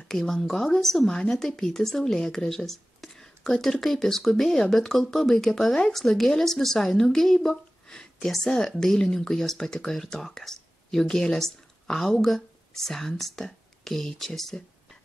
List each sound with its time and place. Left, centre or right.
0.1 s speech: centre